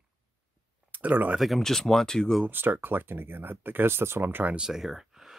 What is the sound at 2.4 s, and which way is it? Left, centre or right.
Speech, right.